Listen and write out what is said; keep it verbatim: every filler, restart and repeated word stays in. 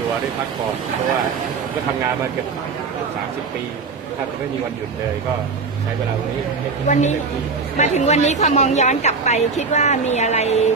ตัวได้พักผ่อนเพราะว่าผมก็ทำงานมาเกือบ สามสิบปีแทบจะไม่มีวันหยุดเลยก็ใช้เวลาตรงนี้ให้ วันนี้ เต็มที่ มาถึงวันนี้ความมองย้อนกลับไปคิดว่ามีอะไร